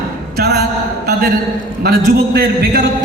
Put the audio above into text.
তারা তাদের মানে যুবকদের বেকারত্ব।